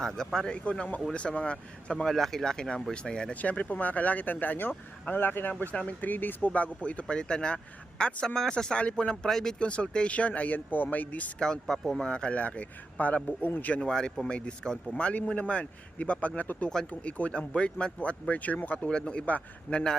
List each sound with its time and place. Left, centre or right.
0.2 s speech: centre
0.5 s speech: left
3.3 s speech: left
5.7 s speech: left
11.3 s speech: centre
13.8 s speech: centre